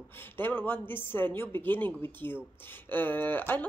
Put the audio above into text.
They will want this new beginning with you. I love